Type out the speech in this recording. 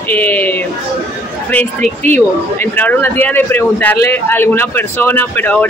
restrictivo entrar a una tienda y preguntarle a alguna persona, pero ahora